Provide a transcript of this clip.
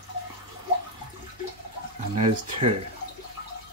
And there's two.